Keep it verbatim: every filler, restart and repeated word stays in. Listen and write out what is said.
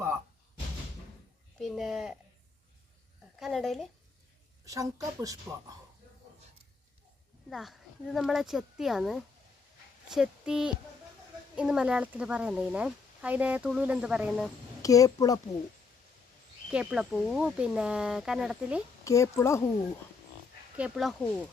പിന്നെ കന്നഡയിൽ ശംഖപുഷ്പ. ഇതാ ഇത് നമ്മളെ ചെത്തിയാണ്. ചെത്തി എന്ന് മലയാളത്തിൽ പറയുന്നതിനെ അതിനെ തുളുവിലെന്ത് പറയുന്നത്? കേപ്പുള പൂ. കേപ്പിള പൂവ്. പിന്നെ കന്നഡത്തിൽ കേപ്പുള ഹൂವು. കേപ്പിള ഹൂವು.